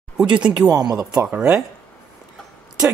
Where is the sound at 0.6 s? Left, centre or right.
Right.